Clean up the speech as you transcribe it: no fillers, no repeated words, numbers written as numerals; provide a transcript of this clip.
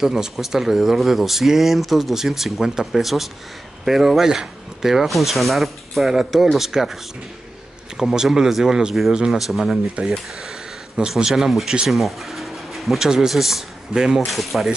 Nos cuesta alrededor de 200, 250 pesos, pero vaya, te va a funcionar para todos los carros. Como siempre les digo en los videos de una semana en mi taller, nos funciona muchísimo. Muchas veces vemos o parece